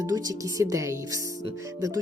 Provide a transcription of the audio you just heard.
Дадуть якісь ідеї, дадуть.